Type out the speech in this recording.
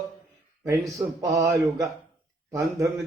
ప్రిన్సిపాలుగా 19.